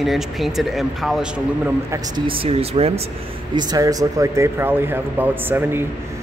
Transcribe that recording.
Inch painted and polished aluminum XD series rims. These tires look like they probably have about 70.